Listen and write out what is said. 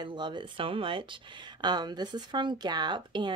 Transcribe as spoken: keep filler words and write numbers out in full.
I love it so much. Um, this is from Gap, and